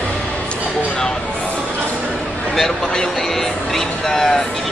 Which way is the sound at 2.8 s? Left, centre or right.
Centre.